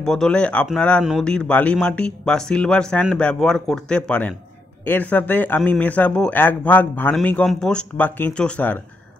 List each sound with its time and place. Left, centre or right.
0.0 s speech: centre